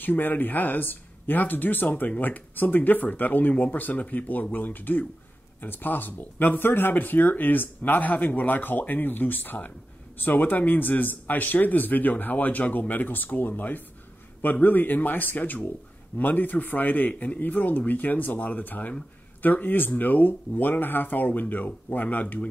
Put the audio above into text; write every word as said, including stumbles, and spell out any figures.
Humanity has, you have to do something, like something different that only one percent of people are willing to do. And it's possible. Now, the third habit here is not having what I call any loose time. So what that means is I shared this video on how I juggle medical school and life, but really in my schedule, Monday through Friday, and even on the weekends a lot of the time, there is no one and a half hour window where I'm not doing